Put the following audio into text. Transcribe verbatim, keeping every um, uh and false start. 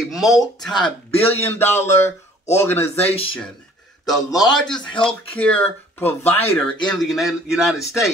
Multi-billion dollar organization, the largest healthcare provider in the United States.